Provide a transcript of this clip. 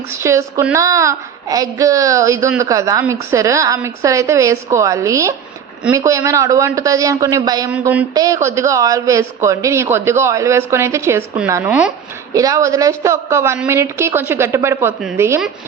Mix చేసుకున్న egg ఇది ఉంది కదా మిక్సర్, ఆ మిక్సర్ అయితే వేసుకోవాలి. మీకు ఏమైనా అడుగంటుతుంది అనుకుని భయం ఉంటే కొద్దిగా ఆయిల్ వేసుకోండి. నేను కొద్దిగా ఆయిల్ వేసుకొని అయితే చేసుకున్నాను. ఇలా వదిలేస్తే ఒక్క 1 మినిట్కి కొంచెం గట్టిపడిపోతుంది.